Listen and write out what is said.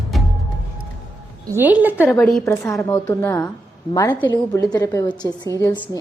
ఏళ్ల తరబడి ప్రసారమవుతున్న మన తెలుగు బుల్లితెరపై వచ్చే సీరియల్స్ని